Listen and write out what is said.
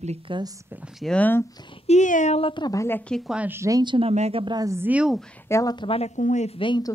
Públicas pela FIAM, e ela trabalha aqui com a gente na Mega Brasil. Ela trabalha com eventos.